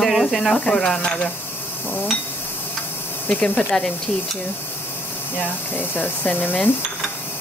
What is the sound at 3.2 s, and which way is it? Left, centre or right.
Speech, left.